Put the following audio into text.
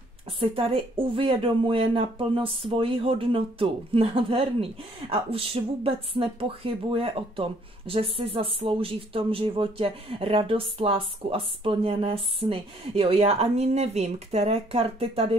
Si tady uvědomuje naplno svoji hodnotu, nádherný, a už vůbec nepochybuje o tom, že si zaslouží v tom životě radost, lásku a splněné sny. Jo, já ani nevím, které karty tady